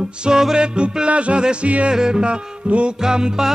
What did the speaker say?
Sobre tu playa desierta, tu campana.